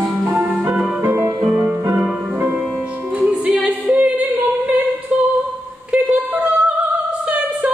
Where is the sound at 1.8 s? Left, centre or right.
Right.